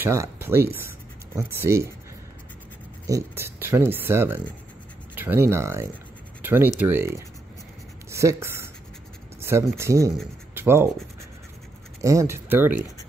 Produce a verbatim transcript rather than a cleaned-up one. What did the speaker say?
Shot, please. Let's see. eight, twenty-seven, twenty-nine, twenty-three, six, seventeen, twelve, and thirty.